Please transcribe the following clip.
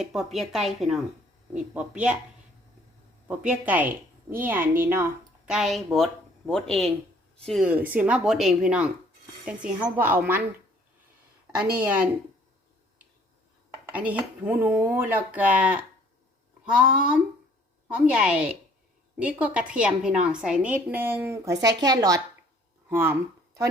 ปอเปี๊ยะไก่พี่น้องมีปอเปี๊ยะ ปอเปี๊ยะไก่นี่อันนี้เนาะไก่บดบดเองซื้อมาบดเองพี่น้องจังซี่เฮาบ่เอามัน อันนี้เห็ดหูหนูแล้วก็ หอม หอมใหญ่ นี่ก็กระเทียมพี่น้องใส่นิดนึงขอยใส่แค่หลอด หอมเท่า